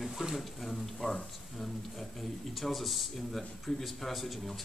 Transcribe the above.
Equipment and art. And he tells us in that previous passage, and he'll